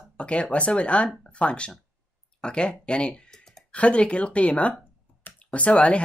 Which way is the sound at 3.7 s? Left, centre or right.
Left.